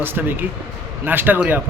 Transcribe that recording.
मस्तपैकी नाश्ता करूया आपण.